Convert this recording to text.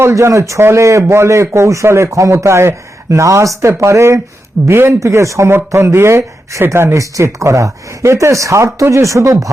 যেন ছলে বলে কৌশলে ক্ষমতায় না আসতে পারে, বিএনপিকে সমর্থন দিয়ে সেটা নিশ্চিত করা। এতে স্বার্থ যে শুধু